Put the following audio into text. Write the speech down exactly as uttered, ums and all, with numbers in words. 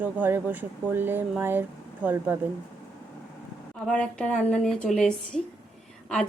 ঘরে বসে করলে মায়ের ফল পাবেন। আবার একটা রান্না নিয়ে চলে এসেছি। আজ।